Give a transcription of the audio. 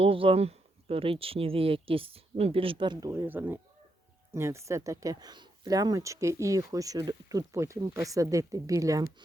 Коричневі якісь, ну, більш бордові вони. Все таке плямочки. І хочу тут потім посадити біля.